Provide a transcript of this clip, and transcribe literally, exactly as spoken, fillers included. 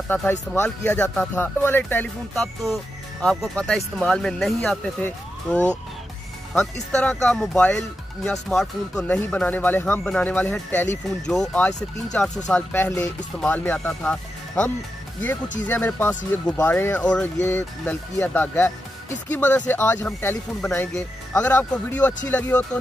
था, इस्तेमाल किया जाता था। वाले टेलीफोन तब तो आपको पता है इस्तेमाल में नहीं आते थे, तो हम इस तरह का मोबाइल या स्मार्टफोन तो नहीं बनाने वाले, हम बनाने वाले हैं टेलीफोन जो आज से तीन चार सौ साल पहले इस्तेमाल में आता था। हम ये कुछ चीज़ें मेरे पास, ये गुब्बारे हैं और ये नलकी या धागा है, इसकी मदद से आज हम टेलीफोन बनाएंगे। अगर आपको वीडियो अच्छी लगी हो तो।